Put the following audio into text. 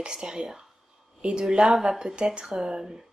Extérieur. Et de là va peut-être.